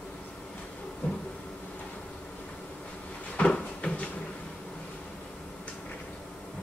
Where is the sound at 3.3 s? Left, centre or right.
Left.